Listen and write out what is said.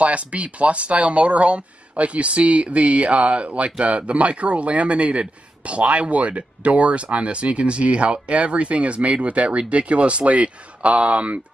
Class B plus style motorhome. Like you see the micro laminated plywood doors on this, and you can see how everything is made with that ridiculously